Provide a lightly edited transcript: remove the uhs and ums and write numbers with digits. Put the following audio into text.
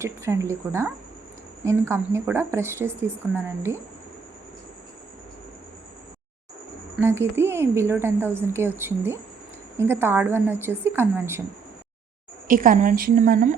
Budget friendly కూడా. నేను company కూడా ప్రెస్టేజ్ తీసుకున్నానండి. నాకు ఇది బిలో 10,000కే వచ్చింది. ఇంకా థర్డ్ వన్ వచ్చేసి కన్వెన్షన్. ఈ కన్వెన్షన్ మనం